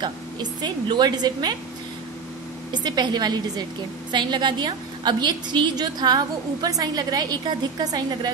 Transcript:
इससे lower digit में इससे पहले वाली डिजिट के साइन लगा दिया। अब ये 3 जो था वो ऊपर साइन लग रहा है, एकाधिक का साइन लग रहा है।